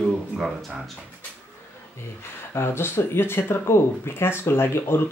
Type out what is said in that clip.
गर्न चाहन्छौँ। ए, जस्तो यो क्षेत्रको विकासको लागि अरू।